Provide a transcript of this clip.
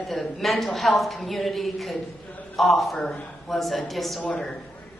The mental health community could offer was a disorder.